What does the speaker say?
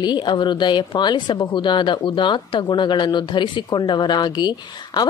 ಅವರು ದಯಪಾಲಿಸಬಹುದಾದ ಉದಾತ್ತ ಗುಣಗಳನ್ನು ಧರಿಸಿಕೊಂಡವರಾಗಿ.